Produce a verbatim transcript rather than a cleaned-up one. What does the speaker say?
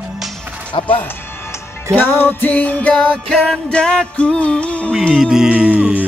Apa? Kau tinggalkan daku. Widih.